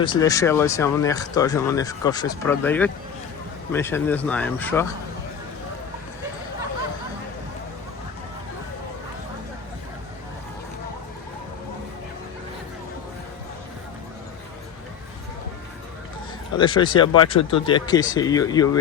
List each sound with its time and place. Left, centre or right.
0.0 s speech: centre
16.6 s speech: centre